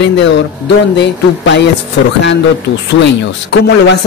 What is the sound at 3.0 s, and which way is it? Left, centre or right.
Speech, left.